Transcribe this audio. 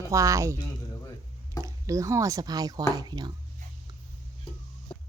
ควาย หรือห่อสะพายควายพี่น้อง